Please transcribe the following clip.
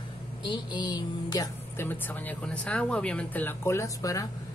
Y ya, te metes a bañar con esa agua. Obviamente la colas para